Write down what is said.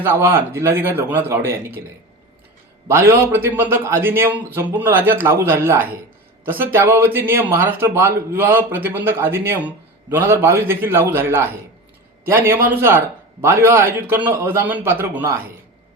आवाहन जिल्हाधिकारी रघुनाथ गावडे यांनी केले आहे. बालविवाह प्रतिबंधक अधिनियम संपूर्ण राज्यात लागू झालेला आहे. तसंच त्याबाबतचे नियम महाराष्ट्र बालविवाह प्रतिबंधक अधिनियम 2022 देखील लागू झालेला आहे. त्या नियमानुसार बालविवाह आयोजित करणं अजामीनपात्र गुन्हा आहे.